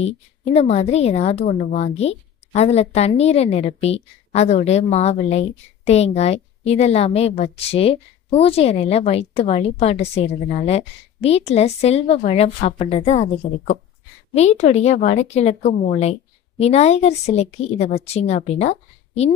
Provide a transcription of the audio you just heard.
இந்த மாதிரி ஏதாவது ஒன்று வாங்கி அதில் தண்ணீரை நிரப்பி அதோடு மாவிலை, தேங்காய் இதெல்லாமே வச்சு பூஜை அறையில் வைத்து வழிபாடு செய்கிறதுனால வீட்டில் செல்வ வளம் அப்படின்றது அதிகரிக்கும். வீட்டுடைய வடகிழக்கு மூலை விநாயகர் சிலைக்கு இதை வச்சிங்க அப்படின்னா இன்னும்.